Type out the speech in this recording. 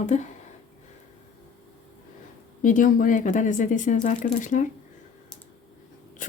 Videomu buraya kadar izlediyseniz arkadaşlar.